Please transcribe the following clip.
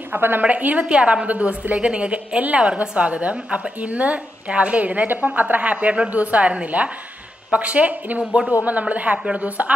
അപ്പം നമ്മുടെ 26-ാമത്തെ ദിവസത്തിലേക്ക് നിങ്ങൾക്ക് എല്ലാവർക്കും സ്വാഗതം. അപ്പം ഇന്ന് രാവിലെ എഴുന്നേറ്റപ്പം അത്ര ഹാപ്പി ആയിട്ടുള്ളൊരു ദിവസമായിരുന്നില്ല. പക്ഷേ ഇനി മുമ്പോട്ട് പോകുമ്പോൾ നമ്മളത് ഹാപ്പിയുള്ള ദിവസം.